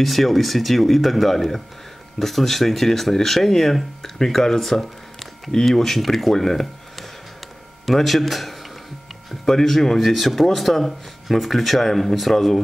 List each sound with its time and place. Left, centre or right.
0.0 s speech: centre